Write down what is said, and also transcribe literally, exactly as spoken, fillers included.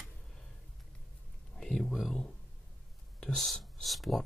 He will just splot.